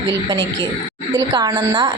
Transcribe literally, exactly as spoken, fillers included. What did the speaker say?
വിൽപ്പനയ്ക്ക്. ഇതിൽ കാണുന്ന.